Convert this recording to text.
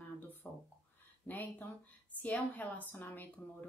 O foco, né? Então, se é um relacionamento amoroso,